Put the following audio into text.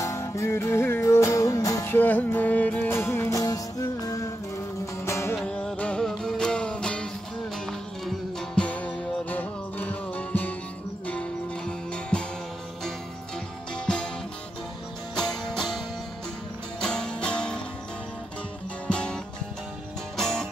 Yürüyorum dikenlerin üstünde, yaralıyam üstüne, yaralıyam üstüne.